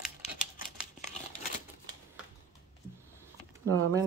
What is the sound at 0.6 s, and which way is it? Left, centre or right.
Crumpling, left.